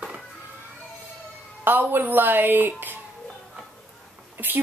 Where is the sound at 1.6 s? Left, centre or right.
Right.